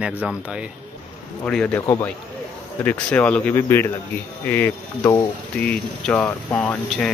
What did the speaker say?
Exam था ये। और ये देखो भाई रिक्शे वालों की भी भीड़ लग गई, 1 2 3 4 5 6।